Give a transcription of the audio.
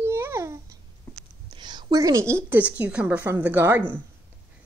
Yeah. We're going to eat this cucumber from the garden.